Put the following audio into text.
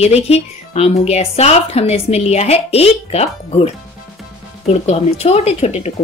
ये देखिए आम हो गया सॉफ्ट। हमने इसमें लिया है 1 कप गुड़। गुड़ को हमने छोटे छोटे टुकड़ों